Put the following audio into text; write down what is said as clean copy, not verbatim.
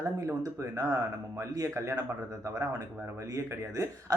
நிலைமையில வந்து பார்த்தீங்கன்னா நம்ம மல்லியை கல்யாணம் பண்றதை தவிர அவனுக்கு வேற வழியே கிடையாது.